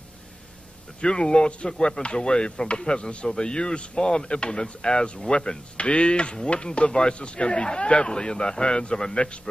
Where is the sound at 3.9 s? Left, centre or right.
Left.